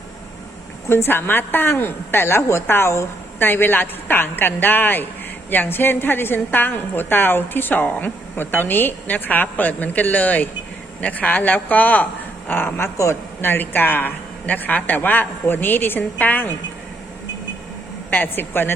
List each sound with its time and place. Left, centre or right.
0.9 s a woman's voice: left
3.4 s a woman's voice: left
18.1 s a woman's voice: left